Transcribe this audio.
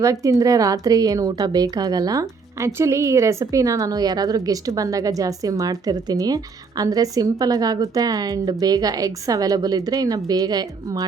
ಇವಾಗ ತಿಂದರೆ ರಾತ್ರಿ ಏನು ಊಟ ಬೇಕಾಗಲ್ಲ. ಆ್ಯಕ್ಚುಲಿ ಈ ರೆಸಿಪಿನ ನಾನು ಯಾರಾದರೂ ಗೆಸ್ಟ್ ಬಂದಾಗ ಜಾಸ್ತಿ ಮಾಡ್ತಿರ್ತೀನಿ. ಅಂದರೆ ಸಿಂಪಲಾಗುತ್ತೆ ಆ್ಯಂಡ್ ಬೇಗ ಎಗ್ಸ್ ಅವೈಲಬಲ್ ಇದ್ದರೆ ಇನ್ನು ಬೇಗ.